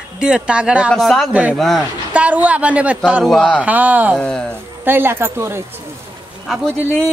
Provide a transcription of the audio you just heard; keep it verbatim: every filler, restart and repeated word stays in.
देह तगड़ा। एकर साग बनेबै? तरुआ बनेबै, तरुआ। हाँ, तै लए कऽ तोड़ै छी। आ बुझली।